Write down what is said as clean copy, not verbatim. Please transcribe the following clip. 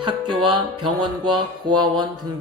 학교와 병원과 고아원.